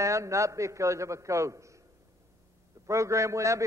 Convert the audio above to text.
Not because of a coach. The program went down.